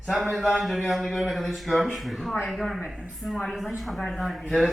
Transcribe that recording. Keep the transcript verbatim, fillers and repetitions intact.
Sen beni daha önce rüyanda görene kadar hiç görmüş müydün? Hayır, görmedim. Sizin varlığınızdan hiç haberdar değilim. T R T.